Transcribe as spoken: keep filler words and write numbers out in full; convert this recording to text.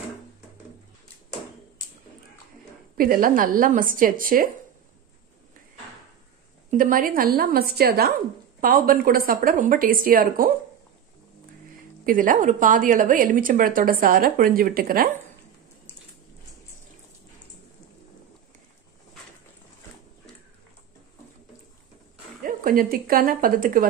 இதெல்லாம் நல்லா மசிச்சாச்சு. இந்த மாதிரி நல்லா மசிச்சாதான் பாவ் பன் கூட சாப்பிட ரொம்ப டேஸ்டியா இருக்கும். இதுல ஒரு பாதி அளவு எலுமிச்சம்பழத்தோட சாறை புழிஞ்சு விட்டுக்கிறேன். கொஞ்சம் திக்கான பதத்துக்கு.